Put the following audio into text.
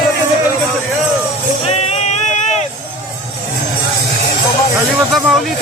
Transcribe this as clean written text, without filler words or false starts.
खाली बसा माऊली.